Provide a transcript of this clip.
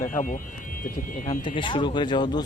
দেখাবো যে ঠিক এখান থেকে শুরু করে যতদূর।